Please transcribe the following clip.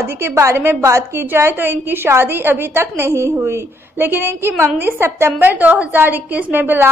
के बारे में बात की जाए तो इनकी शादी अभी तक नहीं हुई, लेकिन इनकी मंगनी सितंबर 2021 में बिलाल।